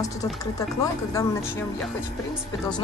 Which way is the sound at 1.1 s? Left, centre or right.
Centre.